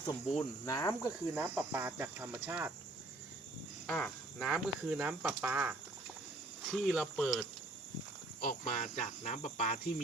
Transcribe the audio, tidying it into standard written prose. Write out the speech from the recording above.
สมบูรณ์น้ำก็คือน้ำประปาจากธรรมชาติ น้ำก็คือน้ำประปา ที่เราเปิด ออกมาจากน้ำประปาที่มี